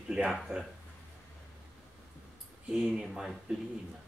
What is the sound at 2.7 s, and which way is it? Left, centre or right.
Speech, centre.